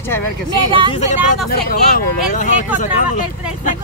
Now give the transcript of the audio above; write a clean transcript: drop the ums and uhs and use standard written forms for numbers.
Ver que sí. Me da no sé qué, el seco.